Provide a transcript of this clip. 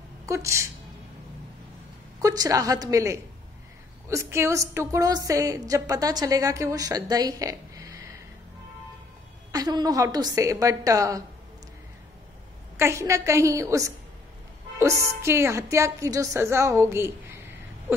कुछ कुछ राहत मिले। उसके उस टुकड़ों से जब पता चलेगा कि वो श्रद्धा ही है। I don't know how to say, but कहीं ना कहीं उसकी हत्या की जो सज़ा होगी।